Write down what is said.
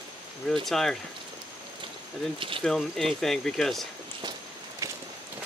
I'm really tired. I didn't film anything because